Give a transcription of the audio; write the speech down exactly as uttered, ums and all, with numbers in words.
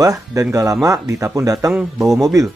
Dan gak lama Dita pun datang bawa mobil.